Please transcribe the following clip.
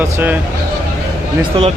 হচ্ছে নিচতলা।